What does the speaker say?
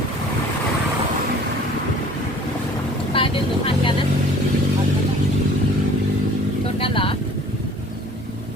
ปลาดึงหรือพันกันนะ ชนกันเหรอ?